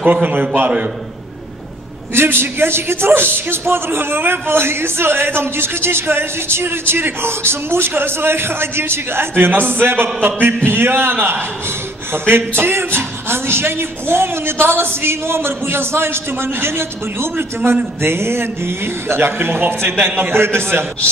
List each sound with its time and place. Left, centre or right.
0.0 s a man's voice: right
2.1 s a man's voice: right